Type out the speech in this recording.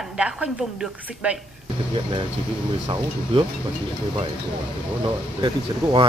Đã khoanh vùng được dịch bệnh. Thực hiện chỉ thị 16 của Thủ tướng và chỉ thị 17 của thành phố Hà Nội, thị trấn Quốc Oai.